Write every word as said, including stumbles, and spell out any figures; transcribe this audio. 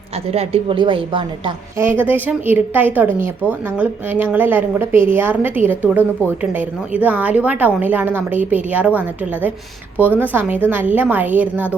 അതൊരു അടിപൊളി വൈബാണ് കേട്ടോ. ഏകദേശം ഇരുട്ടായി തുടങ്ങിയപ്പോൾ ഞങ്ങൾ ഞങ്ങളെല്ലാവരും കൂടെ പെരിയാറിന്റെ തീരത്തൂടെ ഒന്ന് പോയിട്ടുണ്ടായിരുന്നു. ഇത് ആലുവ ടൗണിലാണ് നമ്മുടെ ഈ പെരിയാർ വന്നിട്ടുള്ളത്. പോകുന്ന സമയത്ത് നല്ല മഴയായിരുന്നു. അത്.